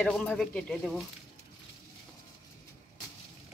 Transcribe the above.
এরকমভাবে কেটে দেবো।